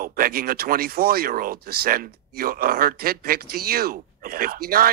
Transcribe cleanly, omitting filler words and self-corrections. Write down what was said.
Begging a 24-year-old to send her tit pic to you, a 59.